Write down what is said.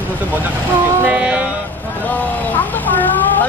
좀 먼저 좀 볼게요. 네. 고마워.